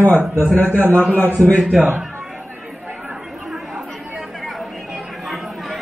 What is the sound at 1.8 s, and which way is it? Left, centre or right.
Speech, centre.